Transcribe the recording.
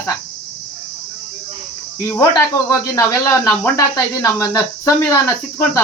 ಈ ಓಟ್ ಹಾಕೋಗಿ ನಾವೆಲ್ಲ ನಾವು ಮೊಂಡಾಗ್ತಾ ಇದೀವಿ, ನಮ್ಮ ಸಂವಿಧಾನ ಕಿತ್ಕೊಂತ.